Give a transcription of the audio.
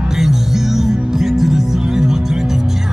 And you get to decide what type of character.